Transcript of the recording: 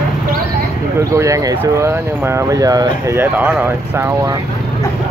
Chung cư Cô Giang ngày xưa đó, nhưng mà bây giờ thì giải tỏa rồi. Sau.